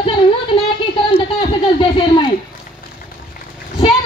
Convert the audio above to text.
ऊज Nike करन दका सकस देशेर माई। सेन